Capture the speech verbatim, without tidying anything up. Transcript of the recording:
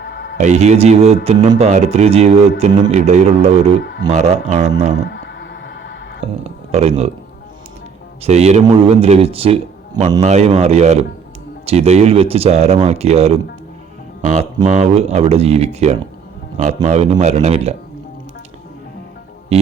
ഐഹിക ജീവിതത്തിനും പാരത്രിക ജീവിതത്തിനും ഇടയിലുള്ള ഒരു മറ ആണെന്നാണ് പറയുന്നത്. ശരീരം മുഴുവൻ ദ്രവിച്ച് മണ്ണായി മാറിയാലും ചിതയിൽ വെച്ച് ചാരമാക്കിയാലും ആത്മാവ് അവിടെ ജീവിക്കുകയാണ്. ആത്മാവിന് മരണമില്ല.